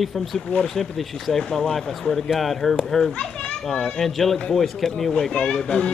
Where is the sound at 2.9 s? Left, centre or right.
Centre.